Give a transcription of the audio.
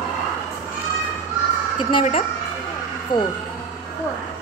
कितने बेटा? 4। 4।